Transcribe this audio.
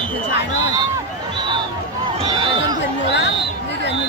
Thuyền xài thôi. Dân thuyền nhiều lắm. Bây giờ nhìn.